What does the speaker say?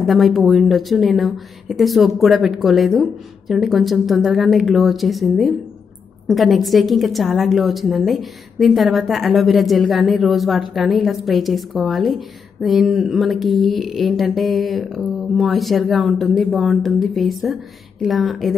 అర్థమైపోయి ఉండొచ్చు. నేను అయితే సోప్ కూడా పెట్టుకోలేదు. చూడండి, కొంచెం తొందరగానే గ్లో వచ్చేసింది. ఇంకా నెక్స్ట్ డేకి ఇంకా చాలా గ్లో వచ్చిందండి. దీని తర్వాత aloe vera gel కానీ రోజ్ వాటర్ కానీ ఇలా స్ప్రే చేసుకోవాలి. మనకి ఏంటంటే మాయిశ్చర్గా ఉంటుంది, బాగుంటుంది ఫేస్. ఇలా.